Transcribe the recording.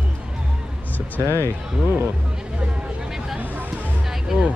Satay. Ooh. Ooh.